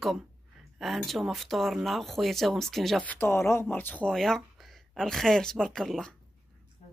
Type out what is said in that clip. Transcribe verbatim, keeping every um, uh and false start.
هانتوما فطورنا، خويا تا هو مسكين جاب فطورو، مرت خويا الخير تبارك الله.